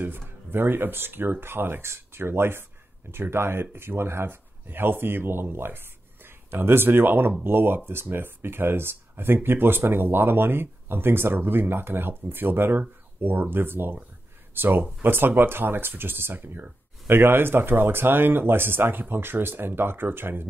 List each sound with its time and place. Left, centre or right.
0.0 s speech: right